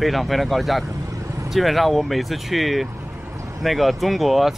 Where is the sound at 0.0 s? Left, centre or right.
Centre.